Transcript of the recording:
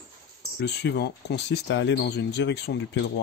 Le suivant consiste à aller dans une direction du pied droit.